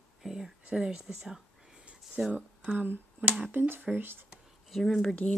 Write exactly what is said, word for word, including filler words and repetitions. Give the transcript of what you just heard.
There you are. So there's the cell. So um, what happens first is, remember, D N A.